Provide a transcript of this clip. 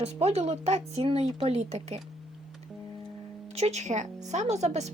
Розподілу та цінної політики. Чучхе – самозабезпечення.